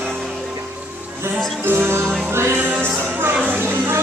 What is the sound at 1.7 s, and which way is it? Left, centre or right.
Music, right.